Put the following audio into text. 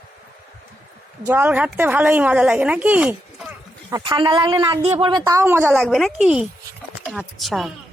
জল ঘাটতে ভালোই মজা লাগে নাকি? আর ঠান্ডা লাগলে নাক দিয়ে পড়বে, তাও মজা লাগবে নাকি? আচ্ছা।